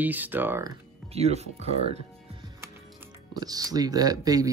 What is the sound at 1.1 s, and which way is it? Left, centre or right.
Speech, right.